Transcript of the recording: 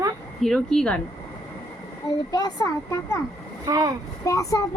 Hero কি গান? পেশা টাকা। হ্যাঁ, পেশা।